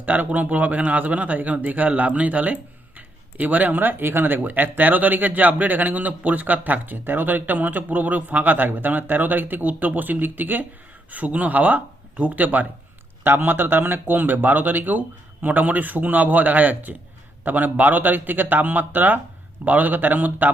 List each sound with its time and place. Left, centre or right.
0.0 s a man's voice: right
13.2 s a man's voice: right